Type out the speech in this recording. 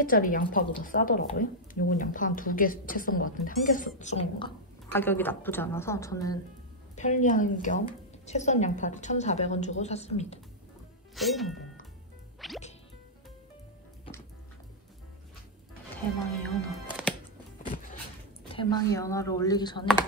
개짜리 양파보다 싸더라고요. 요건 양파 한 2개 채 썬 것 같은데 1개 썬 건가? 가격이 나쁘지 않아서 저는 편리한 겸 채 썬 양파를 1,400원 주고 샀습니다. 세일한 건가? 이렇게. 대망의 연어. 대망의 연어를 올리기 전에.